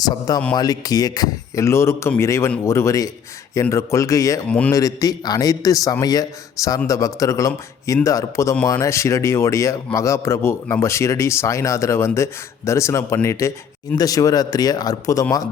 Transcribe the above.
சப்தா மாலிக் ஏக், எல்லோருக்கும் இறைவன் ஒருவரே என்ற கொள்கையை முன்னிறுத்தி அனைத்து சமய சார்ந்த பக்தர்களும் இந்த அற்புதமான ஷிரடியோடைய மகாபிரபு நம்ம ஷிரடி சாய்நாதரை வந்து தரிசனம் பண்ணிட்டு இந்த சிவராத்திரியை அற்புதமாக.